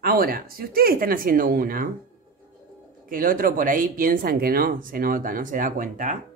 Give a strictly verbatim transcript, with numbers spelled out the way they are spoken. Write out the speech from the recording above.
Ahora, si ustedes están haciendo una, que el otro por ahí piensan que no se nota, no se da cuenta.